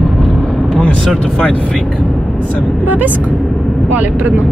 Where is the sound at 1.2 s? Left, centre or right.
Left.